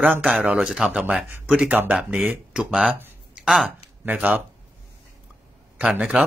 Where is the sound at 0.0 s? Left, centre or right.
Right.